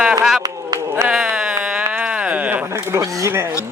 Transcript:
ครับ วันนั้นก็โดนงี้แหละ